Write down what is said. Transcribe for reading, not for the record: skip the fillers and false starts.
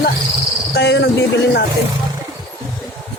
Kaya yung nagbibili natin.